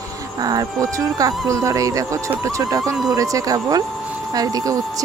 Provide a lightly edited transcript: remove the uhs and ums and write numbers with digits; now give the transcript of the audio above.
আর প্রচুর কাঁকরোল ধরে, এই দেখো ছোট ছোট এখন ধরেছে কেবল। আর এদিকে উচ্ছে।